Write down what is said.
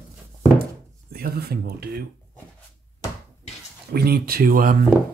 The other thing we'll do, we need to